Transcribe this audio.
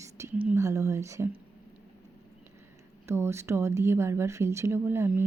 ভালো হয়েছে। তো স্ট্র দিয়ে বারবার ফেলছিল বলে আমি।